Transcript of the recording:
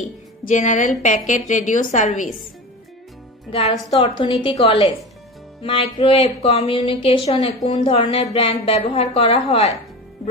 General packet radio service. গার্হস্থ্য অর্থনীতি college. Microwave কমিউনিকেশনে কোন ধরনের ব্যান্ড ব্যবহার করা হয়?